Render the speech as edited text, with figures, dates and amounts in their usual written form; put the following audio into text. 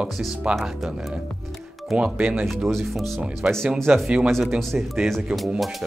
Spartan, né? Com apenas 12 funções. Vai ser um desafio, mas eu tenho certeza que eu vou mostrar.